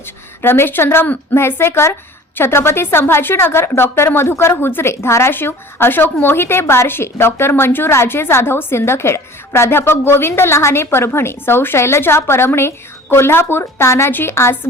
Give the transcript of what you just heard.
Rameshchandra Mhaisekar Chhatrapati Sambhajinagar, doctor Madhukar Hujare Dharashiv, Ashok Mohite Barshi, doctor Manju Raje Jadhav Sindkhed, प्राध्यापक गोविंद लहाने परभणी, सौ शैलजा परमणे कोल्हापूर, तानाजी आस.